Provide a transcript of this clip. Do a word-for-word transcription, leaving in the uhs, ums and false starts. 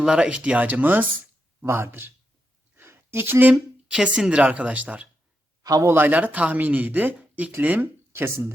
Yıllara ihtiyacımız vardır. İklim kesindir arkadaşlar. Hava olayları tahminiydi. İklim kesindir.